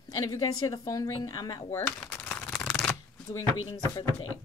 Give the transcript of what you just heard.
And if you guys hear the phone ring, I'm at work doing readings for the day.